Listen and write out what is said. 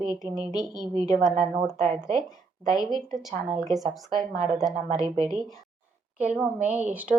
ಭೇಟಿ ನೀಡಿ ಈ ವಿಡಿಯೋವನ್ನು ನೋಡ್ತಾ ಇದ್ದರೆ ದಯವಿಟ್ಟು ಚಾನಲ್ಗೆ ಸಬ್ಸ್ಕ್ರೈಬ್ ಮಾಡೋದನ್ನು ಮರಿಬೇಡಿ. ಕೆಲವೊಮ್ಮೆ ಎಷ್ಟೋ.